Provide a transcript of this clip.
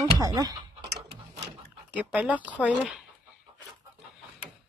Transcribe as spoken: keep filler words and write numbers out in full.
Phải nè cái bài lắc khoi nè.